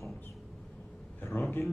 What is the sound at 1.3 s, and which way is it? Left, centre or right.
Speech, left.